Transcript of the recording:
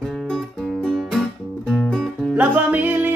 La familia.